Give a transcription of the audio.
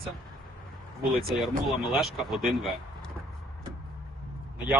Вулиця Ярмола Мелешка, 1В.